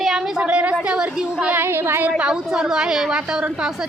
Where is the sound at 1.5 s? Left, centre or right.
Right.